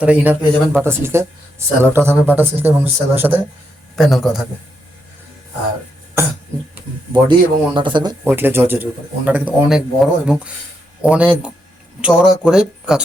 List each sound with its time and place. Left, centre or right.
0.0 s speech: centre
7.1 s speech: centre
8.2 s speech: centre